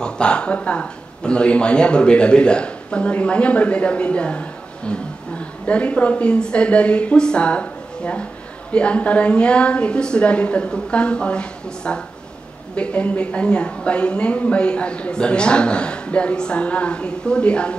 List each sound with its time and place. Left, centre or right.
0.0 s a woman's voice: centre